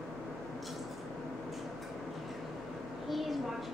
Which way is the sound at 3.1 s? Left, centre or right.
Centre.